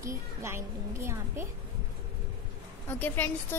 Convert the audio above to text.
की लाइन दूंगी यहाँ पे। ओके फ्रेंड्स, तो